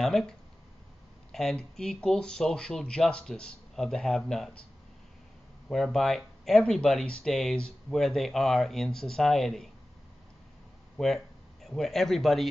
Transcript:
Economic and equal social justice of the have-nots, whereby everybody stays where they are in society, where everybody